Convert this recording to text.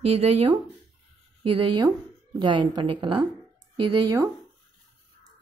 இதையும் இதையும் ஜாயின் பண்ணிக்கலாம். இதையும்.